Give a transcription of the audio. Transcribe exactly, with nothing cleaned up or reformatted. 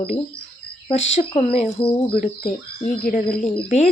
ನೋಡಿ, ವರ್ಷಕ್ಕೊಮ್ಮೆ ಹೂವು ಬಿಡುತ್ತೆ ಈ ಗಿಡದಲ್ಲಿ.